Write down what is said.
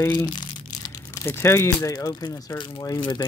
They tell you they open a certain way, but they